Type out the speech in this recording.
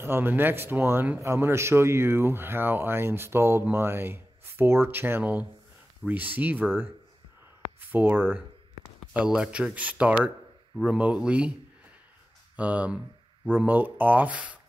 On the next one, I'm going to show you how I installed my 4-channel receiver for electric start remotely, remote off.